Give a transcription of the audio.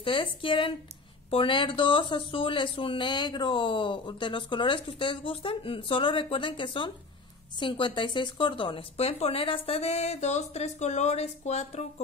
Ustedes quieren poner dos azules, un negro, de los colores que ustedes gusten, solo recuerden que son 56 cordones. Pueden poner hasta de 2, 3 colores, 4,